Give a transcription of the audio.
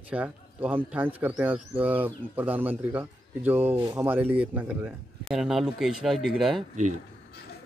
अच्छा है, तो हम thanks करते हैं प्रधानमंत्री का कि जो हमारे लिए इतना कर रहे हैं। मेरा नाम लोकेश राज डिगरा है। जी।